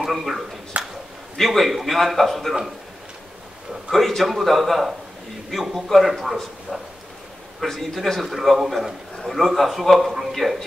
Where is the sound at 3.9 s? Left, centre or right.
Centre.